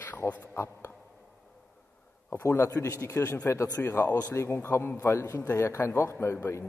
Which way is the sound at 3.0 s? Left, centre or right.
Left.